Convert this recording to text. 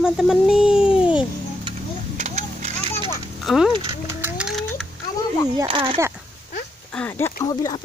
Teman-teman nih. Iya ada. Ada mobil apa?